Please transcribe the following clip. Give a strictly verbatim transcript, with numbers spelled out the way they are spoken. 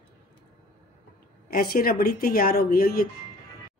ऐसे रबड़ी तैयार हो गई है ये।